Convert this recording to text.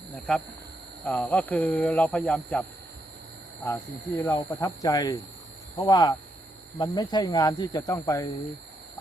นะครับ ก็คือเราพยายามจับ สิ่งที่เราประทับใจ เพราะว่า มันไม่ใช่งานที่จะต้องไป